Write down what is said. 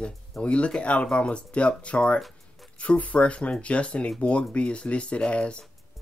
And when you look at Alabama's depth chart, true freshman Justin Eboigbe is listed as